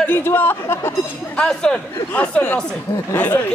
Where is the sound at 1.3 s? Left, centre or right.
Centre.